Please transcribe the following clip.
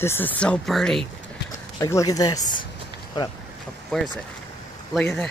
This is so pretty. Like, look at this. Hold up. Oh, where is it? Look at this.